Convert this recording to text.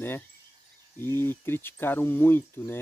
Né? E criticaram muito, né?